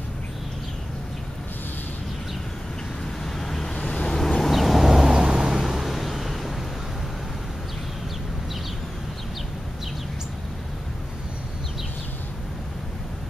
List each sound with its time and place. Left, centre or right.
3.3 s vehicle: centre
3.7 s vehicle: left
4.4 s vehicle: centre
5.6 s vehicle: centre